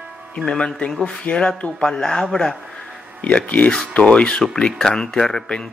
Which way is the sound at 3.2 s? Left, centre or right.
Left.